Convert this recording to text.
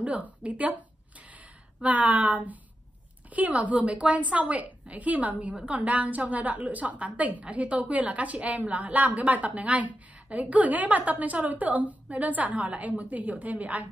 Được, đi tiếp. Và khi mà vừa mới quen xong ấy, đấy, khi mà mình vẫn còn đang trong giai đoạn lựa chọn tán tỉnh, đấy, thì tôi khuyên là các chị em là làm cái bài tập này ngay. Đấy, gửi ngay bài tập này cho đối tượng. Đấy, đơn giản hỏi là em muốn tìm hiểu thêm về anh.